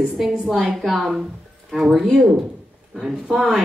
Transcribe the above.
Things like, how are you? I'm fine.